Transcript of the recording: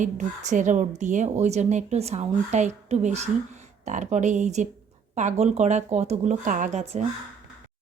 ঢুকছে রোড দিয়ে, ওই জন্য একটু সাউন্ডটা একটু বেশি। তারপরে এই যে পাগল করা কতগুলো কাক আছে।